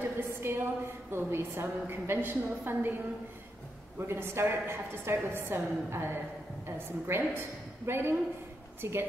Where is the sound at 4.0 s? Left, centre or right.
Right.